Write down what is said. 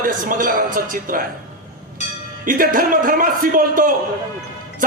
स्मगलरांचं चित्र आहे. इथे धर्म धर्माशी बोलतो.